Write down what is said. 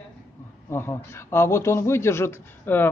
Ага. А вот он выдержит.